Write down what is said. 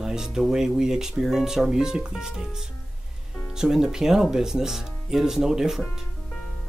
The way we experience our music these days. So in the piano business, it is no different.